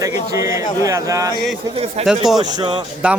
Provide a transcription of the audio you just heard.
কিনছি 2000। তাহলে তো দাম।